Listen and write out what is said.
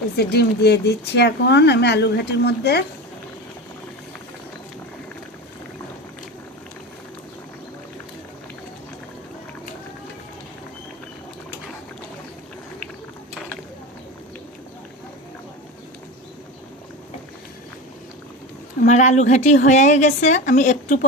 এই যে ডিম দিয়ে দিচ্ছি এখন আমি আলু ঘাটির মধ্যে। আমার আলু ঘাটি হয়ে গেছে, আমি একটু।